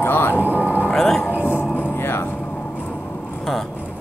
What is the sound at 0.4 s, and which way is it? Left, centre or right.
Vehicle, right.